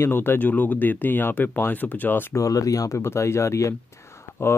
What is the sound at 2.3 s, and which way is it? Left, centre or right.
Speech, left.